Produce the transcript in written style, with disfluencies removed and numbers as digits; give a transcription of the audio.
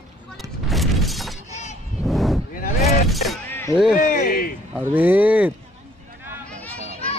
Arbit.